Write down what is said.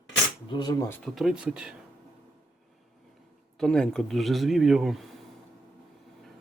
Довжина 130. Тоненько дуже звів його.